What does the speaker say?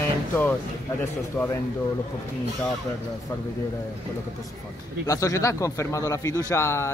Adesso sto avendo l'opportunità per far vedere quello che posso fare. La società ha confermato la fiducia.